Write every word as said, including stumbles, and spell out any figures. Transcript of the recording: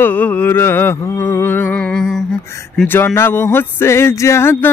रहो जनाबो से ज्यादा।